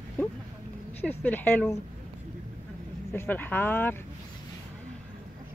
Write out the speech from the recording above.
فلفل حلو، فلفل حار.